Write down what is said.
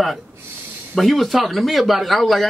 About it. But he was talking to me about it. I was like, I